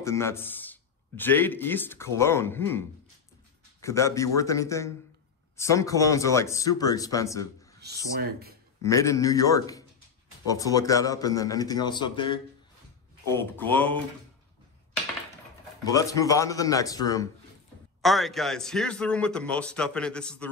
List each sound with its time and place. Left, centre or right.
0.0 s a man's voice: centre
3.8 s a man's voice: centre
7.8 s speech: right
8.8 s a man's voice: centre
15.8 s a man's voice: centre